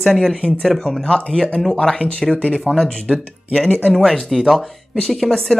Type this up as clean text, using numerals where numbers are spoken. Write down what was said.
الثانية اللي حين تربحوا منها هي انه راح تشريو تليفونات جدد، يعني أنواع جديدة، ماشي كما السلعة.